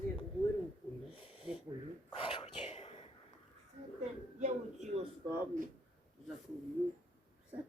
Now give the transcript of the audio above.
Говорю, полю, не полю. Короче. Все те, я оці оставлю, закроплю. Все.